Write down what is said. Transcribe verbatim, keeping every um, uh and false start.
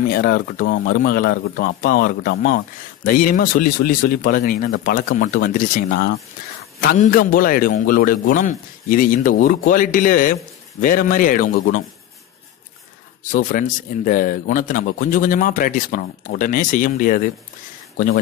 மாமியாராக இருக்கட்டும், மருமகளாக இருக்கட்டும், அப்பாவாக இருக்கட்டும், அம்மா தைரியமாக சொல்லி சொல்லி சொல்லி பழகுனீங்கன்னா இந்த பழக்கம் மட்டும் வந்துருச்சிங்கன்னா தங்கம் போல் ஆகிடும் உங்களுடைய குணம். இது இந்த ஒரு குவாலிட்டியிலே வேற மாதிரி ஆகிடும் உங்கள் குணம். ஸோ ஃப்ரெண்ட்ஸ், இந்த குணத்தை நம்ம கொஞ்சம் கொஞ்சமாக ப்ராக்டிஸ் பண்ணணும். உடனே செய்ய முடியாது, கொஞ்சம்.